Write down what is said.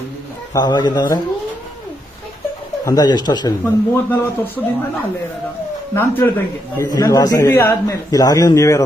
ಆವಾಗಿಂದ ಅಂದ್ರೆ ಅಂದಾಜು ಎಷ್ಟು ವರ್ಷದಿಂದ? ಒಂದು 30-40 ವರ್ಷದಿಂದ ಅಲ್ಲೇ ಇರೋದು ನಾನು ತಿಳಿದಂಗೆ. ಇಲ್ಲಿ ವಾಸ ಡಿಗ್ರಿ ಆದ್ಮೇಲೆ. ಇಲ್ಲಿ ಆಗ್ಲೇ ನೀವೇ.